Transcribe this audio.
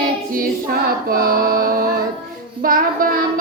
শপথ বাবা।